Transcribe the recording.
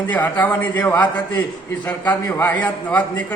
હટાવવાની જે વાત હતી એ સરકારની વાહિયાત વાત નીકળી.